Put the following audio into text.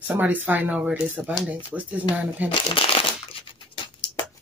Somebody's fighting over this abundance. What's this Nine of Pentacles?